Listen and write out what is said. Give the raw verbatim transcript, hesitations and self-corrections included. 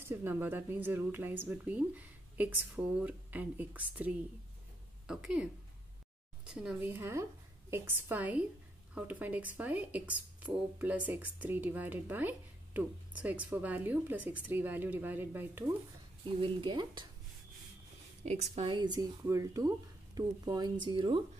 Positive number, that means the root lies between x four and x three. Okay, so now we have x five. How to find x five? x four plus x three divided by two. So x four value plus x three value divided by two, you will get x five is equal to two point zero.